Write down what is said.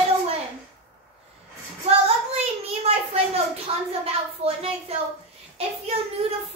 To win. Well, luckily me and my friend know tons about Fortnite, so if you're new to